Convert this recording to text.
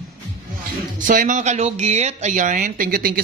So ay mga kalugit, ayan, thank you, thank you.